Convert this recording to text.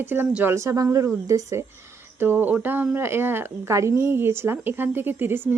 গেছিলাম জলসা বাংলোর উদ্দেশ্যে। তো ওটা আমরা গাড়ি নিয়ে গিয়েছিলাম। এখান থেকে 30 মিনিট।